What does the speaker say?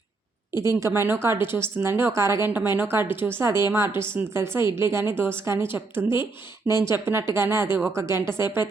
ఇది ఇంకా menu card చూస్తుందండి. ఒక అరగంట మెనూ కార్డు చూసి అది ఏం ఆర్డర్ ఇస్తుందో తెలుసా? ఇడ్లీ కానీ దోశ కానీ చెప్తుంది. నేను చెప్పినట్టుగానే అది ఒక గంట సేపు అయితే.